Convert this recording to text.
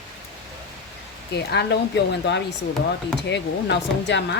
ကဲအားလုံးပျော်ဝင်သွားပြီဆိုတော့ဒီထဲကိုနောက်ဆုံးကြမှာ။